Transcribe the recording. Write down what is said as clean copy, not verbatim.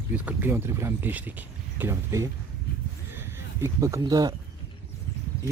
140 kilometre falan geçtik kilometreyi. İlk bakımda.